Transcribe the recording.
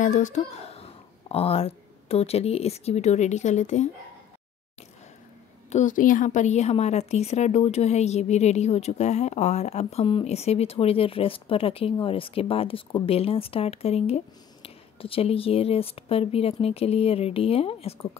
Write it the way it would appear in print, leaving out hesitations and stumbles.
दोस्तों। और तो चलिए इसकी भी डो रेडी कर लेते हैं। तो दोस्तों यहाँ पर ये हमारा तीसरा डो जो है ये भी रेडी हो चुका है और अब हम इसे भी थोड़ी देर रेस्ट पर रखेंगे और इसके बाद इसको बेलना स्टार्ट करेंगे। तो चलिए ये रेस्ट पर भी रखने के लिए रेडी है। इसको।